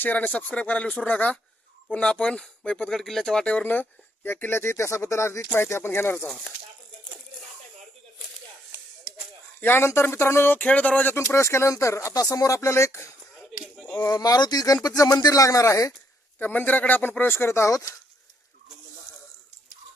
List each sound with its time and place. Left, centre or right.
0.0 s speech: left
2.9 s speech: centre
3.4 s speech: left
6.2 s speech: centre
9.6 s speech: left
14.1 s speech: left
16.4 s speech: left
17.7 s speech: left